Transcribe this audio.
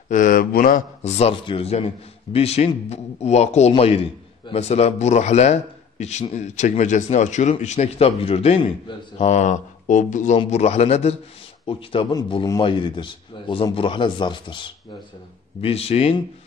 Buna zarf diyoruz. Yani bir şeyin vakı olma yeri. Mesela bu rahle için, çekmecesini açıyorum, içine kitap giriyor değil mi? Ha, o zaman bu rahle nedir? O kitabın bulunma yeridir. O zaman bu rahle zarftır. Bir şeyin